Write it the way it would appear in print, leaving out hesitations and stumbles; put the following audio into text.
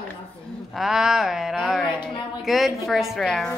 All right, all right. Good first round.